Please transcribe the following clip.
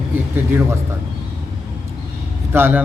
1 ते 1.5 वाजता इथं आल्या.